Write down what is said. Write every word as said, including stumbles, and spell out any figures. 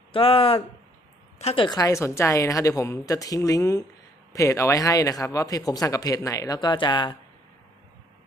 ก็ ถ้าเกิดใครสนใจนะครับ เดี๋ยวผมจะทิ้งลิงก์เพจเอาไว้ให้นะครับ ว่าเพจผมสั่งกับเพจไหน แล้วก็จะ